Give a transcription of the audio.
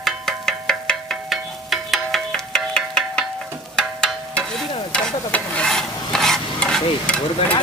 ஏய், ஒரு.